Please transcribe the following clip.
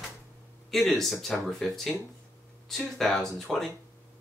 It is September 15th, 2020.